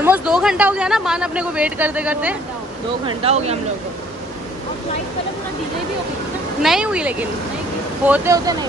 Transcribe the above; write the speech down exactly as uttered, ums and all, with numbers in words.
Almost दो घंटा हो गया ना मान अपने को वेट करते करते, दो घंटा हो गया हम लोग को। और फ्लाइट पहले थोड़ा डिले भी हो गई ना? नहीं हुई, लेकिन होते होते नहीं।